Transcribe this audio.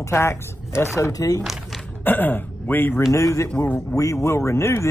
Tax, SOT. We will renew.